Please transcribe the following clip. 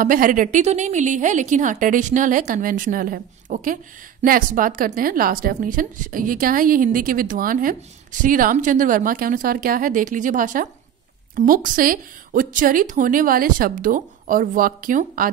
हमें हेरिडिटी तो नहीं मिली है, लेकिन हाँ ट्रेडिशनल है, कन्वेंशनल है। ओके, नेक्स्ट बात करते हैं लास्ट डेफिनेशन। ये क्या है, ये हिंदी के विद्वान है श्री रामचंद्र वर्मा के अनुसार क्या है, देख लीजिए। भाषा मुख से उच्चरित होने वाले शब्दों और वाक्यों।